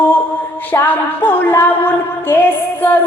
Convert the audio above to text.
Shampoo लावून केस करू.